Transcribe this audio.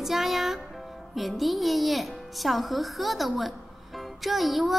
家呀？园丁爷爷笑呵呵地问。这一问。